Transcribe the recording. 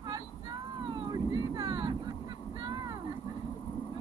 Hallo, Gina, goed gedaan.